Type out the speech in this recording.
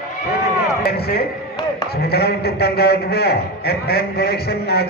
MC. Sementara untuk tanggal 2 FM Collection.